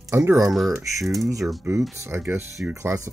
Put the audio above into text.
Under Armour shoes or boots, I guess you would classify.